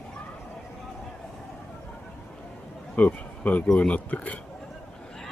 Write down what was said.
Hop, farkı oynattık.